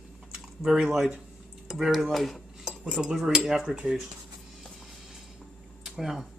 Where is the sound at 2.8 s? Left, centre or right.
Right.